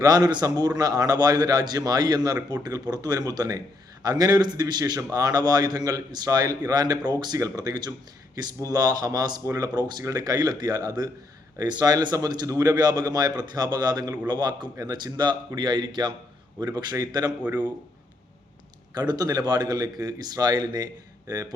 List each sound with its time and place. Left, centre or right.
0.0 s a man's voice: right
10.0 s a man's voice: right
16.7 s a man's voice: right
18.9 s a man's voice: right